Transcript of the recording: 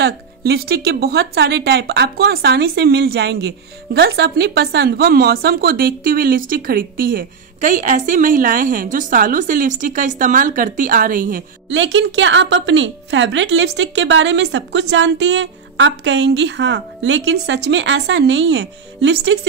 तक लिपस्टिक के बहुत सारे टाइप आपको आसानी से मिल जाएंगे। गर्ल्स अपनी पसंद व मौसम को देखते हुए लिपस्टिक खरीदती है। कई ऐसी महिलाएं हैं जो सालों से लिपस्टिक का इस्तेमाल करती आ रही हैं। लेकिन क्या आप अपनी फेवरेट लिपस्टिक के बारे में सब कुछ जानती हैं? आप कहेंगी हाँ, लेकिन सच में ऐसा नहीं है। लिपस्टिक।